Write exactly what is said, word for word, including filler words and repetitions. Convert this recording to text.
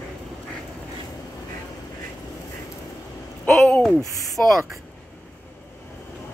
Oh, fuck.